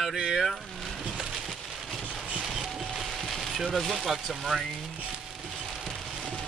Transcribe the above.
Out here. Sure does look like some rain.